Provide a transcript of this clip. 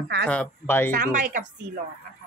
ครับใบ สามใบกับสี่หลอดนะคะ